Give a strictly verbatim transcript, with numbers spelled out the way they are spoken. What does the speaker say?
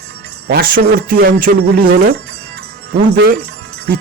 পার্শ্ববর্তী অঞ্চলগুলি হল পূর্বে।